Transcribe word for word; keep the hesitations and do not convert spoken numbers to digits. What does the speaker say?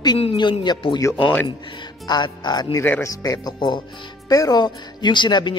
Opinion niya po yun at uh, nirerespeto ko. Pero yung sinabi niya